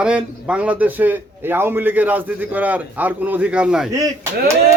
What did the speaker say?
জানেন, বাংলাদেশে এই আওয়ামী লীগের রাজনীতি করার আর কোনো অধিকার নাই।